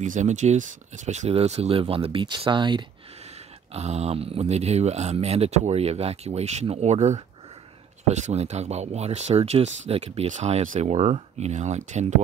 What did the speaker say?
These images, especially those who live on the beach side, when they do a mandatory evacuation order, especially when they talk about water surges that could be as high as they were, you know, like 10,